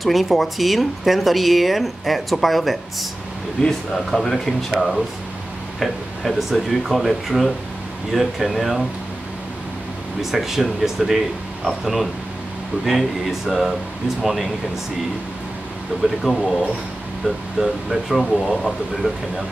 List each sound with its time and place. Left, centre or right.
0.0 s speech: centre
3.6 s speech: centre
10.3 s speech: centre
16.0 s speech: centre
17.6 s speech: centre
18.2 s speech: centre